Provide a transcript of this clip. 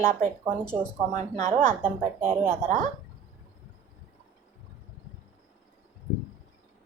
ఇలా పెట్టుకొని చూసుకోమంటున్నారు. అద్దం పెట్టారు ఎదర.